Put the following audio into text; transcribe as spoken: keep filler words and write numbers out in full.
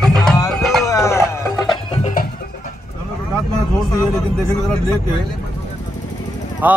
चालू है। हम लोग एक हाथ में छोड़ दिए, लेकिन देखेंगे जरा लेके।